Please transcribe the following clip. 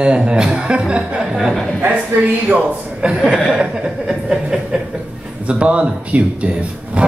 That's the Eagles. It's a bond of puke, Dave.